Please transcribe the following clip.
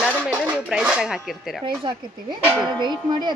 ಅದ್ರ ಮೇಲೆ ನೀವು ಪ್ರೈಸ್ ಟ್ಯಾಗ್ ಹಾಕಿರ್ತೀರಾ? ಪ್ರೈಸ್ ಹಾಕಿರ್ತೀವಿ. ವೆಯ್ಟ್ ಮಾಡಿ.